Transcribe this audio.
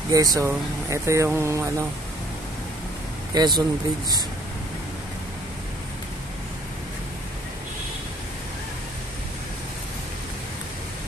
Guys, so ito yung ano, Quezon Bridge.